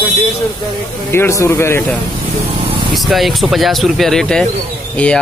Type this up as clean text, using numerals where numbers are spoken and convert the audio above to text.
150 रुपया रेट है। इसका 150 रुपया रेट है। ये।